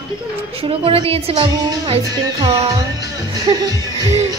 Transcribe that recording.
শুরু করে দিয়েছে বাবু আইসক্রিম খাওয়া।